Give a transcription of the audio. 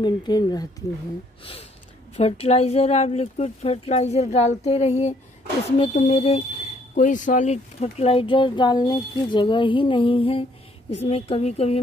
Maintain रहती है। Fertiliser आप लिक्विड फर्टिलाइज़र डालते रहिए। इसमें तो मेरे कोई सॉलिड फर्टिलाइज़र डालने की जगह ही नहीं है। इसमें कभी कभी।